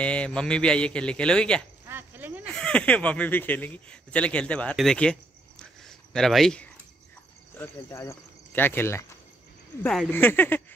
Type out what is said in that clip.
Mummy भी आई है खेलने, खेलोगे क्या? हाँ खेलेंगे ना। मम्मी भी खेलेंगी, तो चलो खेलते बाहर। ये देखिए मेरा भाई, चलो खेलते आ जाओ। क्या खेलना है? बैडमिंटन।